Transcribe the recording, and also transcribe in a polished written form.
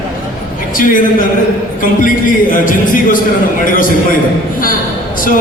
Actually ಏನಂತಂದ್ರೆ, completely ಜೆನ್ಸಿಗೋಸ್ಕರ ನಾವು ಮಾಡಿರೋ ಸಿನಿಮಾ ಇದು. ಸೊ.